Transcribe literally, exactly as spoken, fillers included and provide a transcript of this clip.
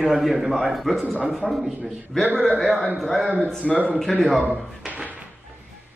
Inhalieren, immer ein. Würdest du es anfangen? Ich nicht. Wer würde eher einen Dreier mit Smurf und Kelly haben?